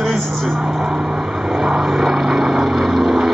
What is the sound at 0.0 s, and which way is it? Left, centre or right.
Vehicle, centre.